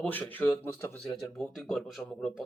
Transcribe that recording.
অবশ্যই সৈয়দ মুস্তাফা সিরাজের ভৌতিক গল্প সমগ্র।